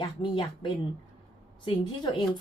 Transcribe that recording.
อยากมีอยากเป็น สิ่งที่ตัวเอง